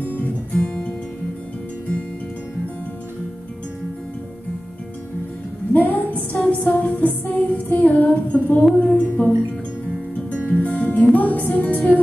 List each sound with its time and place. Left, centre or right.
0.1 s music: left
5.7 s music: left
10.3 s music: left